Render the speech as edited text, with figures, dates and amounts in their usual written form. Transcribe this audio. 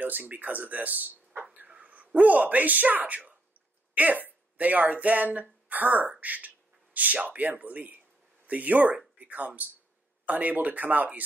Dosing because of this. 若被下者, if they are then purged, 小便不利, the urine becomes unable to come out easily.